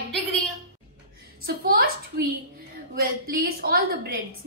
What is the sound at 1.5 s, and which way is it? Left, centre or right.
A woman's voice, right.